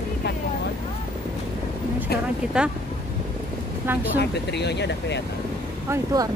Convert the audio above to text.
Ini sekarang kita langsung. Itu ada trionya udah kelihatan. Oh, itu.